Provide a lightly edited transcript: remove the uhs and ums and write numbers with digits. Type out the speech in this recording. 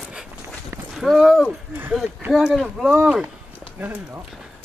Oh, there's a crack in the floor. No, there's not.